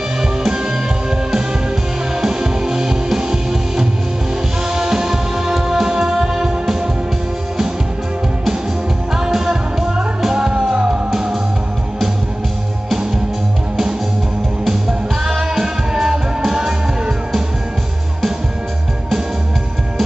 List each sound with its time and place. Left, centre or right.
0.5 s music: centre
2.2 s music: centre
9.1 s music: centre
14.7 s music: centre